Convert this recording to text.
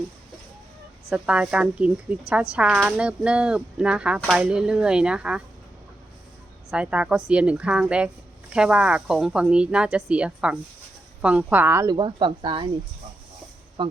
สไตล์การกินคือช้าๆ เนิบๆนะคะ ไปเรื่อยๆนะคะ สายตาก็เสียหนึ่งข้างแต่แค่ว่าของฝั่งนี้น่าจะเสียฝั่งขวาหรือว่าฝั่งซ้ายนี่ ฝั่ง